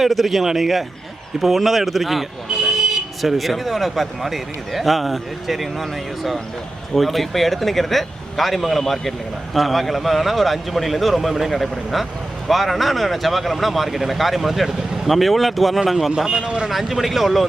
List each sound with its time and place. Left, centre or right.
0.0 s a man's voice: centre
2.6 s vehicle: centre
3.2 s a man's voice: centre
16.1 s speech: right
16.6 s speech: centre